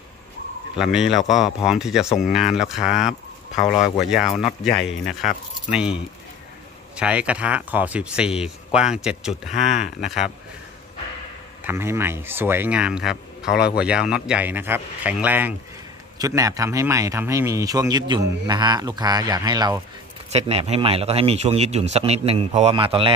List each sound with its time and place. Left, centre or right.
0.7 s speech: centre
11.6 s speech: centre